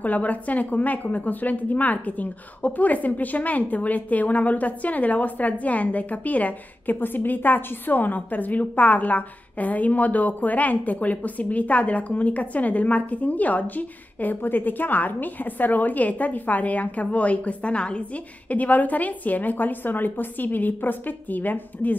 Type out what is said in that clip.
Collaborazione con me come consulente di marketing, oppure semplicemente volete una valutazione della vostra azienda e capire che possibilità ci sono per svilupparla in modo coerente con le possibilità della comunicazione e del marketing di oggi, potete chiamarmi, sarò lieta di fare anche a voi questa analisi e di valutare insieme quali sono le possibili prospettive di